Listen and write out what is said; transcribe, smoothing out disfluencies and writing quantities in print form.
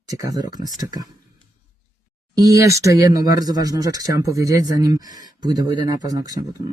Ciekawy rok nas czeka. I jeszcze jedną bardzo ważną rzecz chciałam powiedzieć, zanim pójdę, bo idę na paznokcie, bo to.